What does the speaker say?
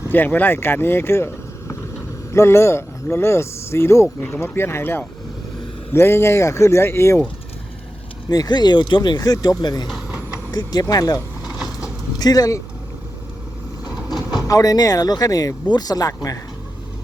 แจ้งไปรายการนี้คือ โรลเลอร์สี่ลูกนี่ก็มาเปลี่ยนให้แล้ว เหลือใหญ่ๆก็คือเหลือเอว นี่คือเอวจบนี่คือจบแล้วนี่ คือเก็บงานแล้ว ที่ละ เอาแน่ๆแล้วรถคันนี้บูชสลักนะ